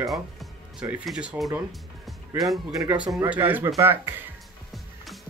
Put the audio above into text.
Better. So if you just hold on. Rian, we're gonna grab some water. Right guys, we're back.